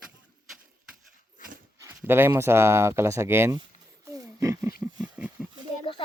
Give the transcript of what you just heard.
Dalay mo sa Calasaguen.